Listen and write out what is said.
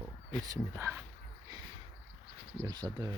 있습니다. 열사들.